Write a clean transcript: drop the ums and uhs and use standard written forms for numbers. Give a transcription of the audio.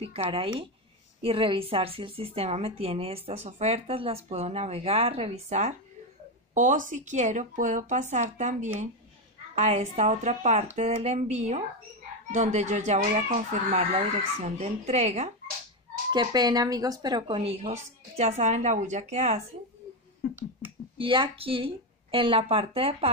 Picar ahí y revisar si el sistema me tiene estas ofertas, las puedo navegar, revisar, o si quiero puedo pasar también a esta otra parte del envío donde yo ya voy a confirmar la dirección de entrega. Qué pena, amigos, pero con hijos ya saben la bulla que hacen. Y aquí en la parte de pago.